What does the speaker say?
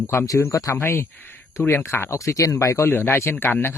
ความชื้นก็ทำให้ทุเรียนขาดออกซิเจนใบก็เหลืองได้เช่นกันนะครับ